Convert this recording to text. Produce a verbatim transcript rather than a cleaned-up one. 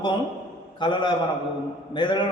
కళల మనకు మెదడు.